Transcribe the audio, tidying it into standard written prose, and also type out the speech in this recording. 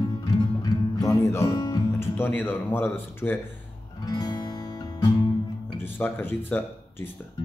To nije dobro. Znači, to nije dobro, mora da se čuje, znači, svaka žica čista.